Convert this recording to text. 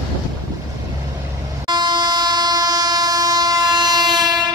(no speech)